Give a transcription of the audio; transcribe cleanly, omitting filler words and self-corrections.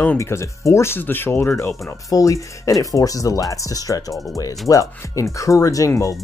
Because it forces the shoulder to open up fully and it forces the lats to stretch all the way as well, encouraging